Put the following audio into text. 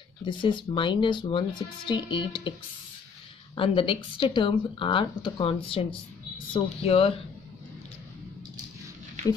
This is minus 168x, and the next term are the constants. So here if